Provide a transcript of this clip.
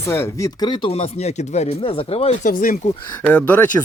Все відкрито, у нас ніякі двері не закриваються взимку. До речі,